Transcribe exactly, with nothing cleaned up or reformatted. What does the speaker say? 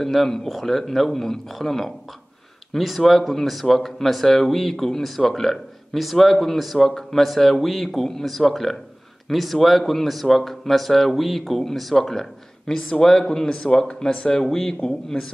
Nam uxla, navmun uxlamoq. Misvakun misvak, masaviku misvaklar. Misvakun misvak, masaviku misvaklar. Misvakun misvak, masaviku misvaklar. Misvakun misvak, masaviku.